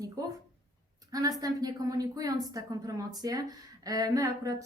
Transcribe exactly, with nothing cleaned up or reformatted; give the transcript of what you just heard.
A następnie komunikując taką promocję, e, my akurat